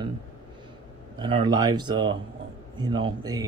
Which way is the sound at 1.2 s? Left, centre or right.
Centre.